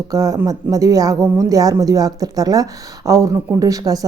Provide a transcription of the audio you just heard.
ಮತ್ತು ಮದುವೆ ಆಗೋ ಮುಂದೆ ಯಾರು ಮದುವೆ ಆಗ್ತಿರ್ತಾರಲ್ಲ ಅವ್ರನ್ನ ಕುಂಡ್ರಿಸಿ.